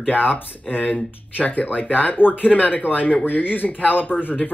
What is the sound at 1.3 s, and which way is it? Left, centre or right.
Speech, left.